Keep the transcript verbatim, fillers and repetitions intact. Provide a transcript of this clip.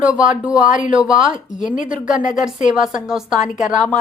Ward Arilova ఎన్నిదుర్గ Nagar సేవా సంఘం స్థానిక రామ.